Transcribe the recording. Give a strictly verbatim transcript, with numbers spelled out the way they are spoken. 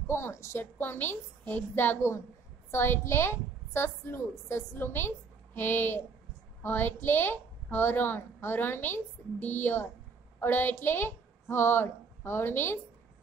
કોણ, ષટકોણ means hexagon. સ એટલે સસલું, સસલું મીન્સ હેર. હ એટલે હરણ, હરણ મીન્સ ડિયર. અળ એટલે હળ, હળ મીન્સ.